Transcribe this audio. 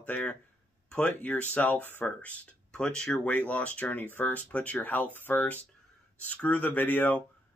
There, put yourself first. Put your weight loss journey first. Put your health first. Screw the video.